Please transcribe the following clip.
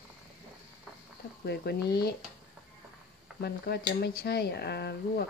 ถ้าเปื่อยกว่านี้ มันก็จะไม่ใช่ลวก